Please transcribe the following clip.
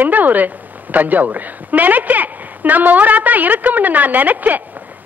எந்த ஊரு? தஞ்சாவூர். நினைச்சேன் நம்ம ஊராத்தான் இருக்கும்னு நான் நினைச்சேன்.